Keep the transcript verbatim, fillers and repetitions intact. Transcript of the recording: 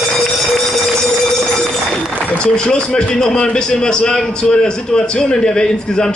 Und zum Schluss möchte ich noch mal ein bisschen was sagen zu der Situation, in der wir insgesamt